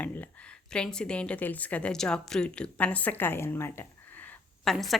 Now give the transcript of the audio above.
Friends, ఇదేంటో తెలుసు కదా, జాక్ ఫ్రూట్, పనసకాయ అన్నమాట. పనస.